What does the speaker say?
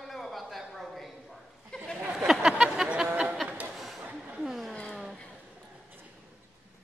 Know about that Rogaine part.